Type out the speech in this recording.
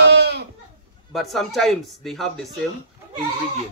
But sometimes they have the same ingredient.